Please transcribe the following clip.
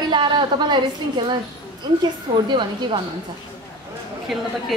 अहिले आएर तपाईँलाई रेस्लिङ खेल्न इनकेस छोडिदियो भने के गर्नुहुन्छ? खेल्न त।